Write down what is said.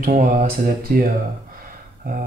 Temps à s'adapter à